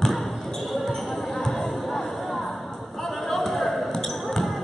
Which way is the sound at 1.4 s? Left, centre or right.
Centre.